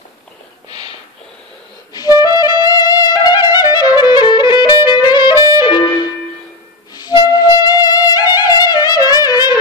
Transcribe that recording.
(no speech)